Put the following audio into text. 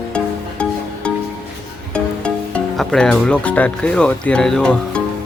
આપણે vlog start કર્યો અત્યારે જો.